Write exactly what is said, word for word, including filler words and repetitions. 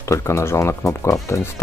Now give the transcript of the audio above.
Только нажал на кнопку Auto Install.